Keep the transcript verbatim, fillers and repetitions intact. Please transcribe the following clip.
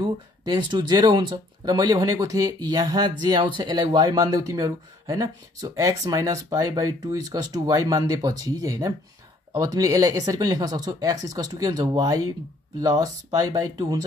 Tends to zero हुन्छ। र मैले भनेको थिएँ, यहाँ जे आउँछ यसलाई वाइ मानिदेऊ तिमीहरू, होइन? So x minus pi by two equals to y मानिदिएपछि, होइन, अब तिमीले यसलाई यसरी पनि लेख्न सक्छौ, x equals to के हुन्छ? Y plus pi by two हुन्छ।